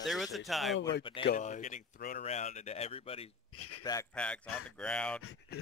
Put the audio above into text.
There was a time where bananas were getting thrown around into everybody's backpacks on the ground.